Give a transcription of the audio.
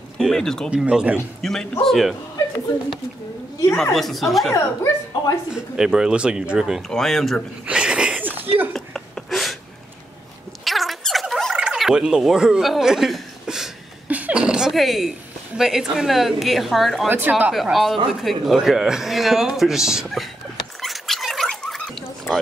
Who made this, Kobe? That was me. You made this? Yeah. Give my blessings to the chef. Alea, where's? Oh, I see the cookie. Hey, bro, it looks like you're dripping. Oh, I am dripping. Yeah. What in the world? Oh. Okay, but it's going to get hard on top of all of the cookies. What's your thought process? Okay. You know? For sure.